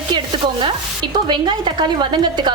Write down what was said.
எடுத்துக்கோங்க. இப்போ வெங்காய தக்காளி வதங்கிறதுக்காக.